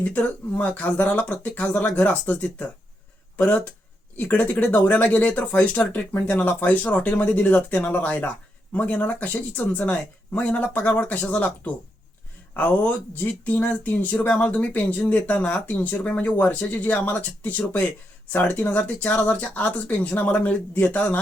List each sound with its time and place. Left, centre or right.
0.0 s speech: left